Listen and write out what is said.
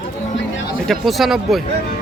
এটা 95।